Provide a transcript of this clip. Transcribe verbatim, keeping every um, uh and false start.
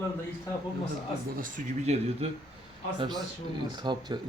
İltihap olmasa asla, Bana su gibi geliyordu. Hepsi asla şey olmaz. iltihap.